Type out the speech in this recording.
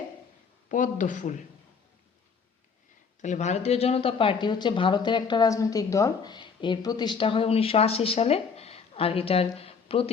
পদ্মফুল। তাহলে ভারতীয় জনতা পার্টি হচ্ছে ভারতের একটা রাজনৈতিক দল। এর প্রতিষ্ঠা হয় 1980 সালে, আর এটার প্রতি